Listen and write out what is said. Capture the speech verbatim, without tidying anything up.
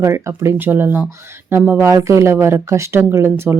அப்படின்னு சொல்லலாம். நம்ம வாழ்க்கையில் வர கஷ்டங்கள்னு சொல்லலாம்.